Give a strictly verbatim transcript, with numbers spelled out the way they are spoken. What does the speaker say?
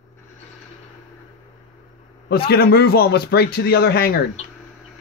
Let's get a move on. Let's break to the other hangar.